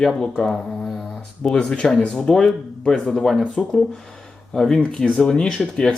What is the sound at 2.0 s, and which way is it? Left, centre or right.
Speech, centre.